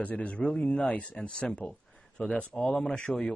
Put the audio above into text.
It is really nice and simple. So that's all I'm going to show you.